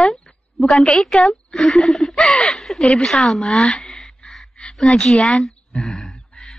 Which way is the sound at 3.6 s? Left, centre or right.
Centre.